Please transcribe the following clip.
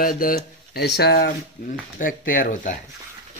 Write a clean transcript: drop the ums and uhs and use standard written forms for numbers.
बाद ऐसा पैक तैयार होता है।